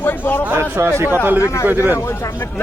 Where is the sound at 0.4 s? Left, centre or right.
Right.